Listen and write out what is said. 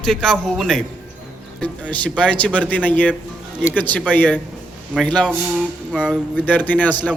ते का होऊ नये? शिपायाची भरती नाही आहे, एकच शिपाई आहे. महिला विद्यार्थिनी असल्या.